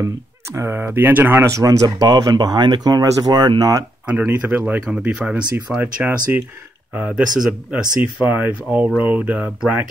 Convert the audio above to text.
The engine harness runs above and behind the coolant reservoir, not underneath of it like on the B5 and C5 chassis. This is a C5 Allroad bracket.